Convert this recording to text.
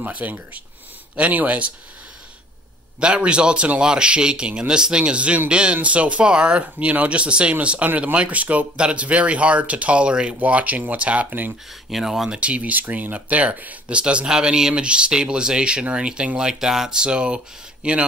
My fingers. Anyways, that results in a lot of shaking, and this thing is zoomed in so far, just the same as under the microscope, that it's very hard to tolerate watching what's happening on the TV screen up there. This doesn't have any image stabilization or anything like that, so,